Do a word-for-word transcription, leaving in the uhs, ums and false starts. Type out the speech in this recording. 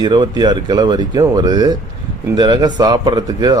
இருபத்தி ஆறு கிலோ வரைக்கும் வருது. இந்த ரகம் சாப்பிட்றதுக்கு.